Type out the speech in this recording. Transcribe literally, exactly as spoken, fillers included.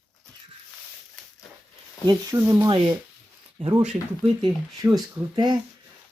Якщо немає грошей купити щось круте,